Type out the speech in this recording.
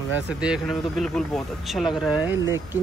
वैसे देखने में तो बिल्कुल बहुत अच्छा लग रहा है, लेकिन।